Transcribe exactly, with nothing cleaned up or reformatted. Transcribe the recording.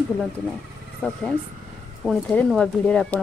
ଭୁଲନ୍ତୁ ନାହିଁ। Show friends, ପୁଣି ଥରେ ନୂଆ ଭିଡ଼ିଓରେ ଆପଣ।